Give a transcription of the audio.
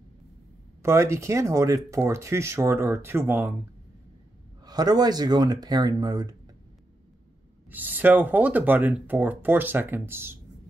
But you can't hold it for too short or too long. Otherwise you go into pairing mode. So hold the button for 4 seconds.